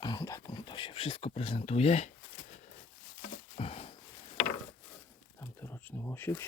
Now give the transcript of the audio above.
Tak mi to się wszystko prezentuje. Tamtoroczny łosiuś.